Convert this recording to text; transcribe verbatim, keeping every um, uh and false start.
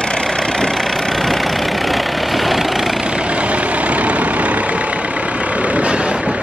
(no speech)